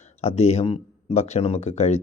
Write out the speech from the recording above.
അദ്ദേഹം ഭക്ഷണമൊക്കെ കഴിച്ചു.